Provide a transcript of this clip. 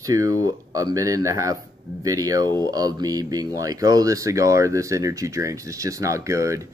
To a minute and a half video of me being like, oh, this cigar, this energy drinks, it's just not good.